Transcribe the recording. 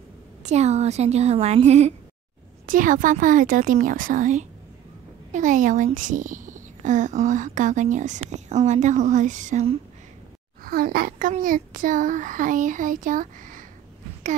之後我上咗去玩，之後翻返去酒店游水。呢個係游泳池，我教緊游水，我玩得好開心。好啦，今日就係去咗。